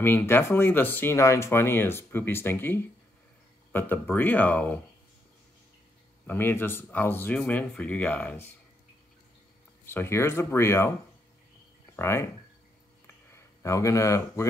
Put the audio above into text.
I mean, definitely the C920 is poopy stinky, but the Breeo, let me just, I'll zoom in for you guys. So here's the Breeo, right? Now we're gonna